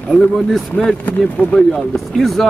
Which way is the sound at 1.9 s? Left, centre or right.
Centre.